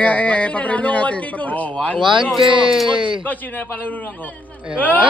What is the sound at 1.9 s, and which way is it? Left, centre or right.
Speech, centre.